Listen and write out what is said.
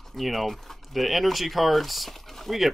You know, the energy cards, we get